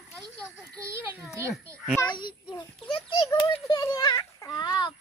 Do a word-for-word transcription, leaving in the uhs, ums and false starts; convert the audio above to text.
Ah.